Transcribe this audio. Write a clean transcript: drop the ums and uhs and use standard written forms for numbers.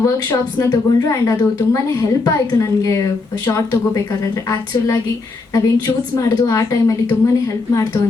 ವರ್ಕ್ಶಾಪ್ಸ್ನ ತೊಗೊಂಡ್ರು. ಆ್ಯಂಡ್ ಅದು ತುಂಬಾ ಹೆಲ್ಪ್ ಆಯಿತು ನನಗೆ ಶಾಟ್ ತೊಗೋಬೇಕಾದ್ರೆ. ಆ್ಯಕ್ಚುಲಾಗಿ ನಾವೇನು ಶೂಟ್ಸ್ ಮಾಡೋದು ಆ ಟೈಮಲ್ಲಿ ತುಂಬಾ ಹೆಲ್ಪ್ ಮಾಡ್ತು.